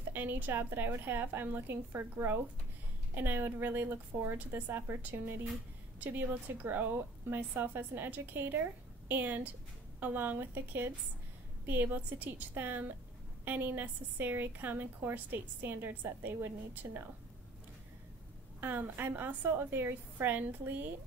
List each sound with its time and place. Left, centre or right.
0.1 s a woman's voice: right
18.6 s a woman's voice: right